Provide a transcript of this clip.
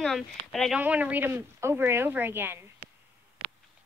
Them, but I don't want to read them over and over again.